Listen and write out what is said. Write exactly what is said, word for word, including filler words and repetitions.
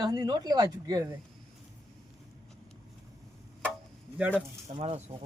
દસની નોટ લેવા ચૂક્યો છે. જડો. તમારો છોકરો.